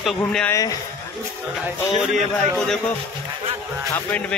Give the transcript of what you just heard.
तो घूमने आए और ये भाई को देखो हाफ पैंट में।